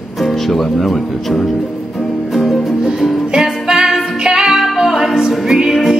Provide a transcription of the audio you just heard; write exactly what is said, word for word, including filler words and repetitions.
She'll let me know we could charge it. Let's find some cowboys really.